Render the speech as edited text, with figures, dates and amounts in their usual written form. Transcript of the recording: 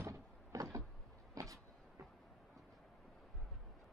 (no speech)